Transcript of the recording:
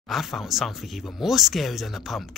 I found something even more scary than a pumpkin.